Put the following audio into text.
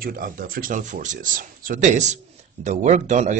Of the frictional forces. So this, the work done.